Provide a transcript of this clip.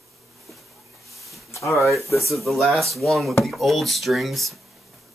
Alright, this is the last one with the old strings.